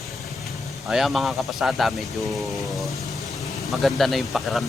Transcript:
Ayan mga kapasada, medyo maganda na yung pakiramdam.